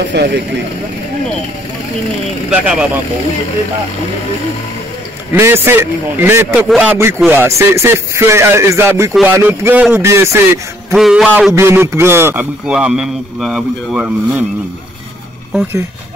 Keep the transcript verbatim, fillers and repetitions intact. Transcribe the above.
Fè avèk li? Non, fini, il pa kapab ankò. Ou jete la, ou jete li. Men se, men tankou abriko a, se, se fèy abriko a nou pran oubyen se po a oubyen nou pran? Abriko a menm ou pran, abriko a menm. Ok.